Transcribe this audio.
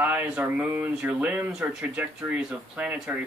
Eyes are moons, your limbs are trajectories of planetary